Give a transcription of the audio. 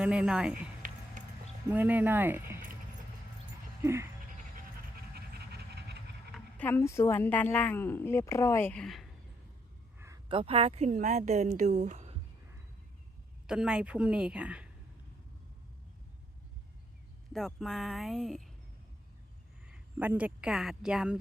อน้อยๆ มือน้อยๆ ทำสวนด้านล่างเรียบร้อยค่ะ ก็พาขึ้นมาเดินดู ต้นไม้พุ่มนี้ค่ะ ดอกไม้ บรรยากาศยาม